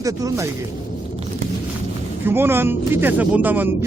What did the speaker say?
뚫었나 이게? 규모는 밑에서 본다면.